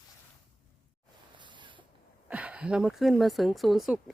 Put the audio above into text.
เรามาขึ้นมาถึงสูงสุด